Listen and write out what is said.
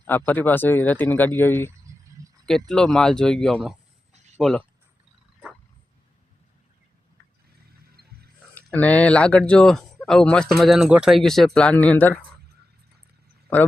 આ ફરી પાસે રેતીની ગાડી આવી. કેટલો માલ જોઈ ગયો આમાં, બોલો. અને લાગત જો આવું મસ્ત મજાનું ગોઠવાઈ ગયું છે પ્લાનની અંદર. બરાબર.